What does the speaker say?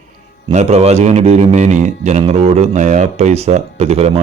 എന്നാൽ പ്രവാചകൻ നബി തിരുമേനി ജനങ്ങളോട് നയാ പൈസ പ്രതിഫലമായി.